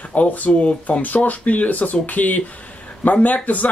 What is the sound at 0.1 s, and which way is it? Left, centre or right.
Speech, left.